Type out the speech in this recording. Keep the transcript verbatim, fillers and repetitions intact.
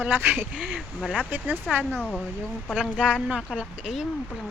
Malaki, malapit na sa ano, yung palanggana, kalaki, eh, yung palanggana.